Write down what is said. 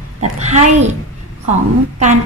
แต่ไพ่ของการ